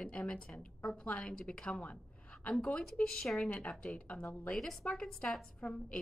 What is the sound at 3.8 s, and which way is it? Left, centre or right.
Speech, left.